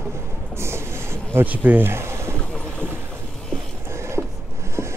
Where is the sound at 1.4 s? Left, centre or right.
Right.